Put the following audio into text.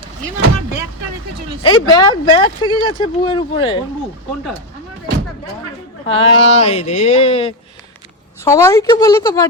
আমার ব্যাগটা রেখে চলে। এই ব্যাগ ব্যাগ থেকে গেছে বুয়ের উপরে। কোনটা? হায় রে, সবাইকে বলে তো।